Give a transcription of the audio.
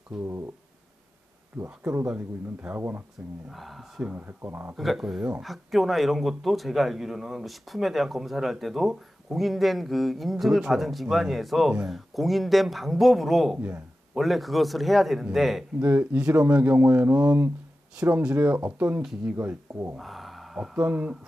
그 학교를 다니고 있는 대학원 학생이 시행을 했거나 그럴 거예요. 학교나 이런 것도 제가 알기로는 뭐 식품에 대한 검사를 할 때도 공인된 그 인증을 그렇죠. 받은 기관에서 공인된 방법으로 원래 그것을 해야 되는데. 근데 이 실험의 경우에는 실험실에 어떤 기기가 있고 어떤